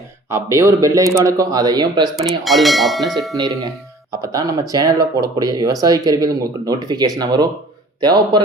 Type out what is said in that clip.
அப்படியே ஒரு பெல் ஐக்கானுக்கும் அதையும் ப்ரெஸ் பண்ணி ஆல் ஆப்ஷனை செட் பண்ணிடுங்க. அப்போ தான் நம்ம சேனலில் போடக்கூடிய விவசாய கருவிகள் உங்களுக்கு நோட்டிஃபிகேஷன் வரும். தேவைப்படுற.